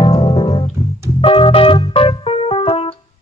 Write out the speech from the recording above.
(no speech)